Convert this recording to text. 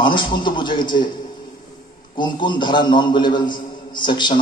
মানুষ পর্যন্ত বুঝে গেছে কোন কোন ধারা নন বেলেবল সেকশন।